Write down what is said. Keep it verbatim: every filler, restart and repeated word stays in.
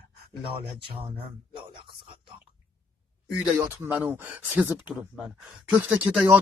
Lola jonim, lola qizg'aldoq. Uyda yotibman-u sezib turibman. Ko'kda ketayotgan.